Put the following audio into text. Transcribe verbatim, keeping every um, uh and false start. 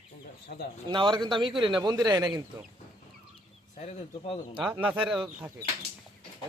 সাদা। না, ওরা কিন্তু আমি করি না, বন্দি রায় না কিন্তু। সাইরে তো পাওয়া যাবে। হ্যাঁ, না স্যার, থাকে।